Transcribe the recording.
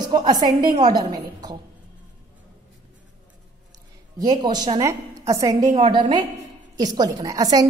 इसको ascending order में लिखो। ये क्वेश्चन है, असेंडिंग ऑर्डर में इसको लिखना है। असेंडिंग।